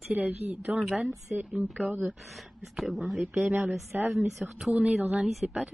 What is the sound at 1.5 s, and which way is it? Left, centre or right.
Speech, centre.